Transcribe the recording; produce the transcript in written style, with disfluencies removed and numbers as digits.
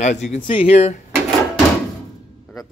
As you can see here, I got